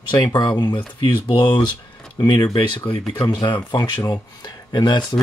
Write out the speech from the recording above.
Same problem, if the fuse blows, the meter basically becomes non-functional, and that's the